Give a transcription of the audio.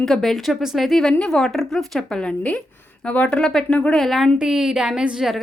ఇంకా బెల్ట్ చెప్పల్స్లో అయితే ఇవన్నీ వాటర్ ప్రూఫ్ చెప్పలండి. వాటర్లో పెట్టినా కూడా ఎలాంటి డ్యామేజ్ జరగదు.